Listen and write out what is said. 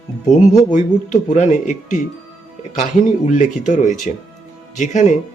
ব্রহ্মবৈবর্ত পুরাণে একটি কাহিনী উল্লেখিত রয়েছে, যেখানে